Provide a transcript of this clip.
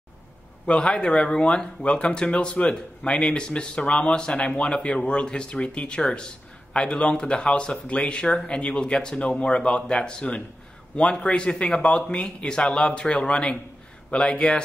Well, hi there everyone. Welcome to Millswood. My name is Mr. Ramos and I'm one of your world history teachers. I belong to the House of Glacier and you will get to know more about that soon. One crazy thing about me is I love trail running. Well, I guess